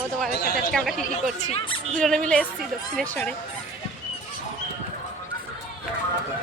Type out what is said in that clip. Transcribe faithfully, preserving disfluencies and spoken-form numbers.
তোমাদের সাথে আজকে আমরা কি কি করছি। দুজনে মিলে এসেছি দক্ষিণেশ্বরে।